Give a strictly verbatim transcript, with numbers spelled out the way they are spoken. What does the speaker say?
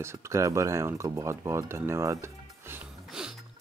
Subscriber हैं उनको बहुत बहुत धन्यवाद।